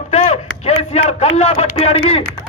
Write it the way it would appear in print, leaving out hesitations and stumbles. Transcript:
కేసీఆర్ గల్లా బట్టి అడిగి.